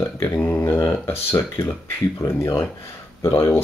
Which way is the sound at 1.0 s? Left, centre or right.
Left.